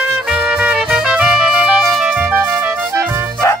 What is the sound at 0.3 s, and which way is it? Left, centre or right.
Music, centre.